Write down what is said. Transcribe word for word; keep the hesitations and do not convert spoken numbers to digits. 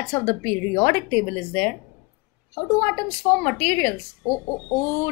That's how the periodic table is there. How do atoms form materials? Oh, oh, oh.